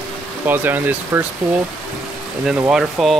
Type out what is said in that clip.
Falls down in this first pool, and then the waterfall.